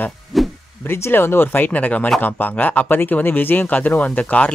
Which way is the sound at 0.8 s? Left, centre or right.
Left.